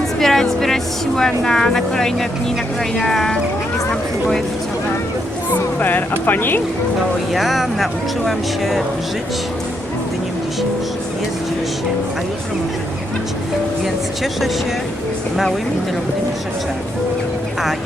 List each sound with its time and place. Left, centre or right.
0.2 s speech: centre
5.5 s speech: left
7.3 s speech: centre